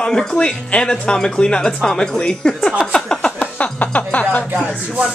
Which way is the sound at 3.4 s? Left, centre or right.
Left.